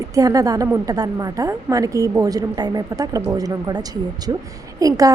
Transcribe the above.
నిత్యాన్నదానం ఉంటుందన్నమాట. మనకి భోజనం టైం అయిపోతే అక్కడ భోజనం కూడా చేయొచ్చు. ఇంకా.